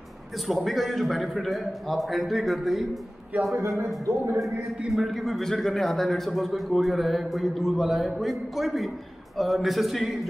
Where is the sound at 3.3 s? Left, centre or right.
Right.